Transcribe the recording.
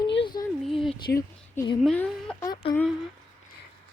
Не заметил.